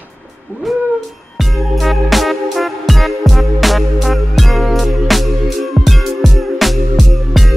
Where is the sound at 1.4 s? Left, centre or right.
Centre.